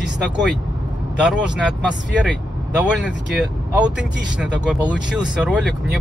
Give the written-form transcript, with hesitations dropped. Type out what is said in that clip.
С такой дорожной атмосферой. Довольно-таки аутентичный такой получился ролик. Мне